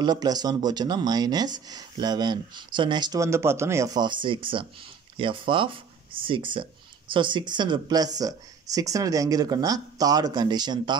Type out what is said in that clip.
+1 போச்சுன்னா -11. So next வந்து பார்த்தோன்னா f of 6, f of 6. So 600 plus 600 எங்கே இருக்குன்னா தேர்ட் கண்டிஷன்.